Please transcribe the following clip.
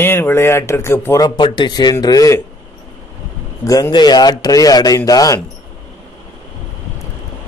நீர் விளையாட்டிற்கு புறப்பட்டு சென்று கங்கை ஆற்றை அடைந்தான்.